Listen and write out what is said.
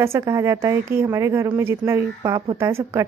ऐसा कहा जाता है कि हमारे घरों में जितना भी पाप होता है सब कट।